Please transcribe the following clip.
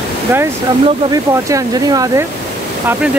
Guys हम लोग अभी पहुँचे अंजनी महादेव। आपने